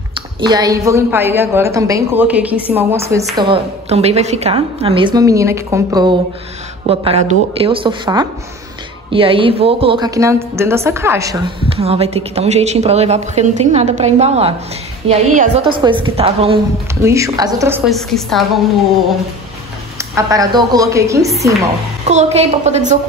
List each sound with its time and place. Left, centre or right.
0.1 s a woman's voice: centre
20.0 s a woman's voice: centre